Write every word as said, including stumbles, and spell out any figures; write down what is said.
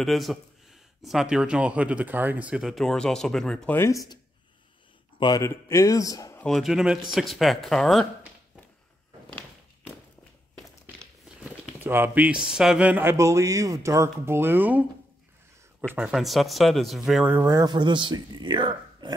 It is, it's not the original hood to the car. You can see the door's also been replaced. But it is a legitimate six-pack car. Uh, B seven, I believe, dark blue, which my friend Seth said is very rare for this year.